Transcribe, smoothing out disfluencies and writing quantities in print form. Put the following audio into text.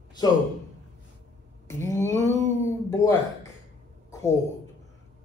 So, blue, black, cold.